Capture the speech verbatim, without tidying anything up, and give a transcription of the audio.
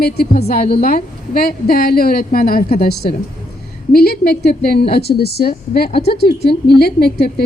Kıymetli pazarlılar ve değerli öğretmen arkadaşlarım. Millet Mekteplerinin açılışı ve Atatürk'ün Millet Mektepleri